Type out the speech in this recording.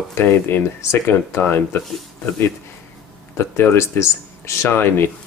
Paint in second time that there is this shiny.